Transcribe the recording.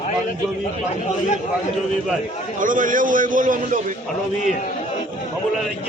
520, 520, 520 ભાઈ. હલો ભાઈ, લેવું હોય બોલવા માંડો ભાઈ. હલો 20 બાબુલાલ.